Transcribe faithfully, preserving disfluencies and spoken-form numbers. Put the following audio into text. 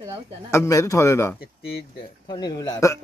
အမေထော်လေနော် တိထောနေလို့လား။